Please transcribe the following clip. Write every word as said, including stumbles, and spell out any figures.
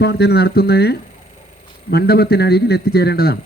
പുഷ്പാർച്ചന നടത്തുന്നതിന് മണ്ഡപത്തിനരികിൽ എത്തിച്ചേരേണ്ടതാണ്.